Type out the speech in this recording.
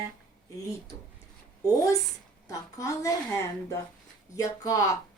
Літо. Ось така легенда, яка